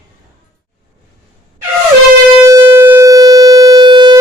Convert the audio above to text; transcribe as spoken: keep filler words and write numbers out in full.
(no speech)